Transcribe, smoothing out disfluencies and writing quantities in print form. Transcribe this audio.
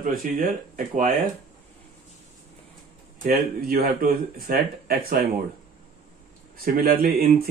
Procedure acquire. Here you have to set XY mode. Similarly, in